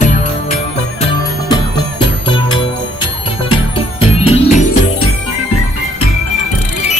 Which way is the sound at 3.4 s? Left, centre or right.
Centre.